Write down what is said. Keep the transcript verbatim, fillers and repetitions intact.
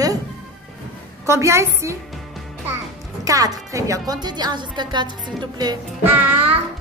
Combien ici? Quatre. Quatre, très bien. Comptez de un jusqu'à quatre, s'il te plaît. Un.